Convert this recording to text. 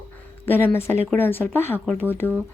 ಗರಂ ಮಸಾಲೆ ಕೂಡ ಒಂದು ಸ್ವಲ್ಪ ಹಾಕ್ಕೊಳ್ಬೋದು.